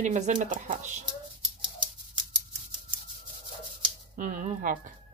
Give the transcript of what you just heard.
اللي مازال ما ترحاش. هاك.